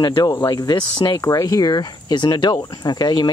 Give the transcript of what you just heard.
An adult, like this snake right here, is an adult, okay? You may